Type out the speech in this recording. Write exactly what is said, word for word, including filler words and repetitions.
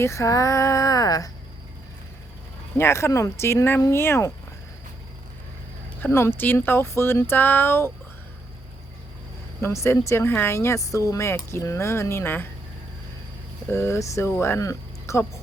ค่ะ เนี่ยขนมจีนน้ำเงี้ยว ขนมจีนเตาฟืนเจ้า ขนมเส้นเจียงไฮ้เนี่ยสู่แม่กินเนอร์นี่นะ เออสู่อันครอบครัว